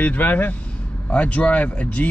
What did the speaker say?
You driving? I drive a G.